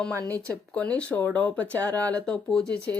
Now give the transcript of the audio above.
అన్నీ చెప్పుకొని షోడోపచారాలతో పూజ.